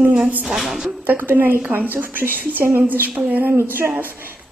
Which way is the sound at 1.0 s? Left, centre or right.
Right.